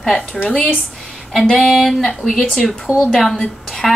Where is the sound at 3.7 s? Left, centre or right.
Centre.